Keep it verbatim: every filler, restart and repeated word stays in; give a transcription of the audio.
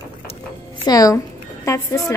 So that's the slime.